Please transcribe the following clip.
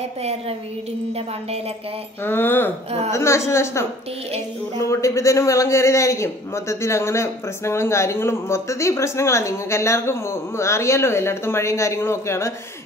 പേരുടെ വീടിന്റെ മണ്ടയിലൊക്കെ മൊത്തം നാശനഷ്ടം. ഉരുള് പൊട്ടിയപ്പോഴത്തേനും വെള്ളം കയറിയതായിരിക്കും. മൊത്തത്തിൽ അങ്ങനെ പ്രശ്നങ്ങളും കാര്യങ്ങളും മൊത്തത്തിൽ പ്രശ്നങ്ങളാണ്. നിങ്ങൾക്ക് എല്ലാവർക്കും അറിയാലോ, എല്ലായിടത്തും മഴയും കാര്യങ്ങളും ഒക്കെയാണ്.